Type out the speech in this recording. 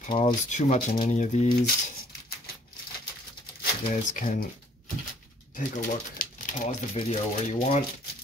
Pause too much on any of these. You guys can take a look, pause the video where you want.